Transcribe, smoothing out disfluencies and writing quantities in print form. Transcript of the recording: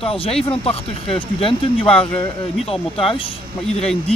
Totaal 87 studenten, die waren niet allemaal thuis, maar iedereen die